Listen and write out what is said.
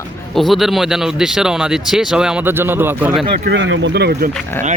উহুদের ময়দানের উদ্দেশ্যে রওনা দিচ্ছি। সবাই আমাদের জন্য দোয়া করবেন। বন্ধ।